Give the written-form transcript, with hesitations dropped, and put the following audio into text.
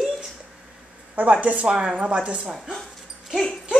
What about this one? What about this one? Kate, Kate.